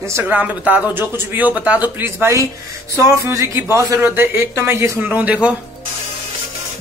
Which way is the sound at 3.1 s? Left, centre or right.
Right.